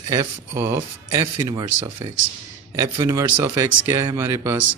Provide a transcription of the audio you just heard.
F of f inverse of x। F inverse of x क्या है हमारे पास?